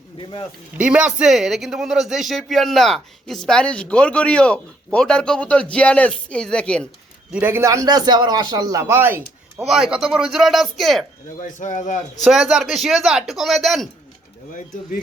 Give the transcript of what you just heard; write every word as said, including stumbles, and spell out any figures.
ডিমে আছে। এটা কিন্তু বন্ধুরা যে সেই পিয়ার না, স্প্যানিশ গোরগরিও পৌটার কবুতর জিয়ানেস। এই দেখেন, দুইটা কিন্তু আন্ডা আছে আবার, মাশাল্লাহ। ভাই, ও ভাই, কত বড় জোড়াটা আজকে? এটা ভাই ছয় হাজার। ছয় হাজার বেশি হয়ে যায়, একটু কমায় দেন। এটা ভাই তো।